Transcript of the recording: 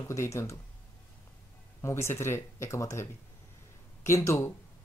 ଦେଇଦିଅନ୍ତୁ, ମୁଁ ବି ସେଥିରେ ଏକମତ ହେବି। କିନ୍ତୁ।